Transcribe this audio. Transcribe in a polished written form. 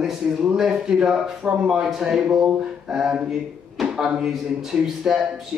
This is lifted up from my table. I'm using two steps.